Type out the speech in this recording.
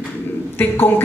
Ty